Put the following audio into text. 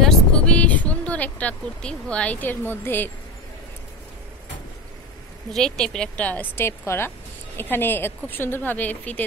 খুবই সুন্দর একটা কুর্তি, হোয়াইটের মধ্যে রেড টাইপের একটা স্টেপ করা। এখানে খুব সুন্দরভাবে ফিতে।